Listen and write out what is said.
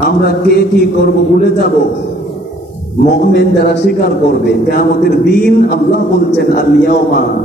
আমরা কে কি করব ভুলে যাব। মুমিন যারা স্বীকার করবে কিয়ামতের দিন আল্লাহ বলছেন আল ইয়াউমা।